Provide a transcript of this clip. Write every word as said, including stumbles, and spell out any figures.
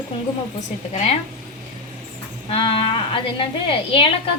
குங்குமப்பூ சேர்த்துக்கிறேன். அது என்னது, ஏலக்காய்.